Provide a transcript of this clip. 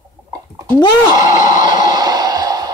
뭐?